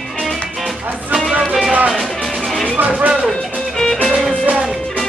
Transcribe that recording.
I still love the guy. He's my brother. His name is Danny.